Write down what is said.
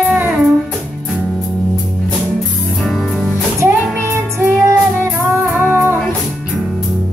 Take me into your loving arms.